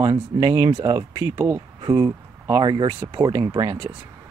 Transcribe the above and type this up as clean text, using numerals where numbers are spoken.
Names of people who are your supporting branches.